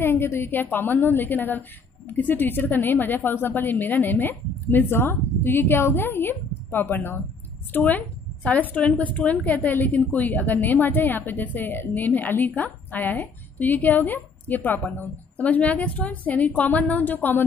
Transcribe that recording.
कहेंगे, तो ये क्या है? Common noun. लेकिन अगर किसी टीचर का नेम आ जाए, फॉर एग्जाम्पल ये मेरा नेम है मिस ज़ोहा, तो ये क्या हो गया? ये proper noun. Student, सारे स्टूडेंट को स्टूडेंट कहते हैं, लेकिन कोई अगर नेम आ जाए, यहाँ पे जैसे नेम है अली का आया है, तो ये क्या हो गया? ये प्रॉपर नाउन। समझ में आ गया स्टूडेंट्स? यानी कॉमन नाउन जो कॉमन।